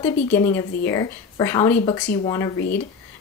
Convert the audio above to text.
At the beginning of the year for how many books you want to read.